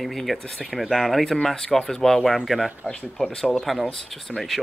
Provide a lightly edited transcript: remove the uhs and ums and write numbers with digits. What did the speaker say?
We can get to sticking it down. I need to mask off as well where I'm gonna actually put the solar panels just to make sure.